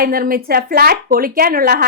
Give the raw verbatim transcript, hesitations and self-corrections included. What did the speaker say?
നിർമ്മിച്ച ഫ്ളാറ്റ് പൊളിക്കാനുള്ള.